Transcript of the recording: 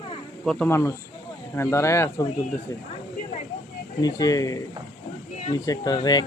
কত মানুষ এখানে দাঁড়ায় আর ছবি তুলতেছে। নিচে নিচে একটা র্যাক।